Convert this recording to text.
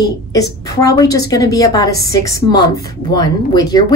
Is probably just going to be about a 6-month one with your